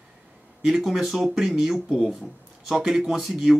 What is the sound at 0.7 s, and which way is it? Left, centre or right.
Speech, centre.